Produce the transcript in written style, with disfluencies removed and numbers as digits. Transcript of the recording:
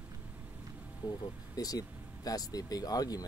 Oh, they see, that's the big argument.